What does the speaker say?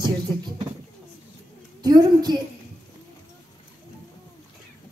Geçirdik. Diyorum ki.